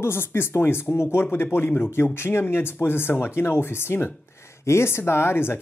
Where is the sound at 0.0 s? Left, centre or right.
Left.